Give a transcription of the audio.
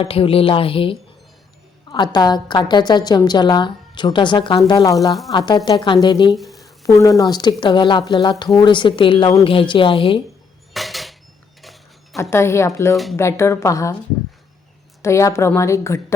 ठेवलेला आहे. आता काट्याचा चमच्याला छोटासा कांदा लावला. आता त्या कांद्याने पूर्ण नॉनस्टिक तव्याला आपल्याला थोडेसे तेल लावून घ्यायचे आहे. आता हे आपलं बॅटर पहा, तर याप्रमाणे घट्ट.